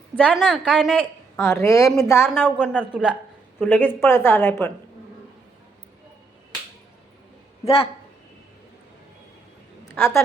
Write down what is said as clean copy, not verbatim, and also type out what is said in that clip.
जा ना, काय नाही. अरे, मी दार ना उघडणार तुला, तू लगेच पळत आलाय पण. जा आता.